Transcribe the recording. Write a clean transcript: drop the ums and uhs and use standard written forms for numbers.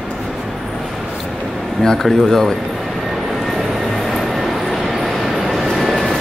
यहाँ खड़ी हो जाओ भाई।